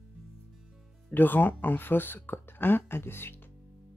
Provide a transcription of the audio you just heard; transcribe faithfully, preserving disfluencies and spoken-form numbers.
de rang en fausse côte. Hein, à de suite.